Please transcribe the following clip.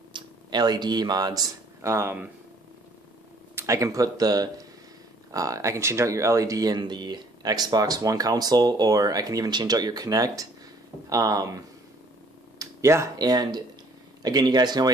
LED mods. I can put the I can change out your LED in the Xbox One console, or I can even change out your Kinect. Yeah, and again, you guys can always